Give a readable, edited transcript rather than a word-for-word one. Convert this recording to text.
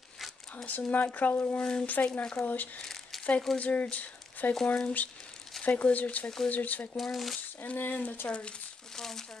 Some nightcrawler worms, fake nightcrawlers, fake lizards, fake worms, fake lizards, fake lizards, fake worms, and then the turds. We call them turds.